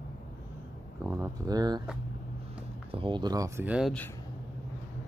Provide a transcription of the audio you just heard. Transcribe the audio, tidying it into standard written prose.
Going up there to hold it off the edge.